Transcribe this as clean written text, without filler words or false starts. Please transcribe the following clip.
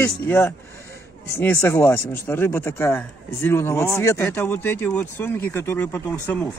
Я с ней согласен, что рыба такая зеленого цвета. Это вот эти вот сомики, которые потом сомов.